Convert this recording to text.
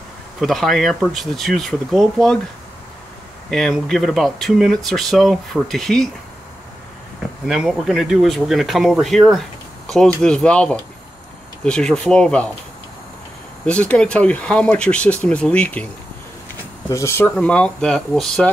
for the high amperage that's used for the glow plug. And we'll give it about 2 minutes or so for it to heat. And then what we're going to do is we're going to come over here, close this valve up. This is your flow valve. This is going to tell you how much your system is leaking. There's a certain amount that will set.